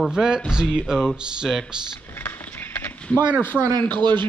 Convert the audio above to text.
Corvette Z06. Minor front end collision.